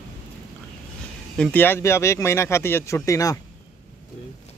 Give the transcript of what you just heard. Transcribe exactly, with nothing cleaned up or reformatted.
इम्तियाज भी अब एक महीना खातिर छुट्टी ना।